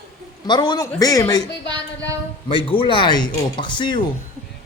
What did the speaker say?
Marunong. Be, may gulay. Oh, paksiw.